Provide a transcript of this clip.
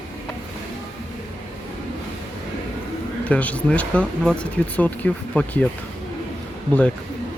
Теж знижка 20%. Пакет Black.